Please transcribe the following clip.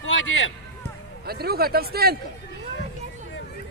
Ходим! Андрюха, Товстенко!